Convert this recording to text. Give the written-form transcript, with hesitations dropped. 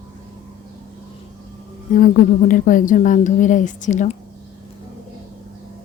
আমার গুরু বোনের কয়েকজন বান্ধবীরা এসেছিল।